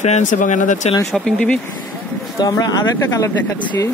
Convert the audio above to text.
Friends এবং another channel shopping TV. তো আমরা আরো একটা কালার দেখাচ্ছি।